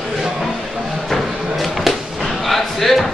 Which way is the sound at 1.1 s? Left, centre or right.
Centre.